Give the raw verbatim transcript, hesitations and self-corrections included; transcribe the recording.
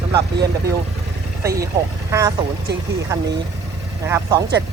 สำหรับ บี เอ็ม ดับเบิลยู สี่หกห้าศูนย์ จี ที คันนี้ นะครับ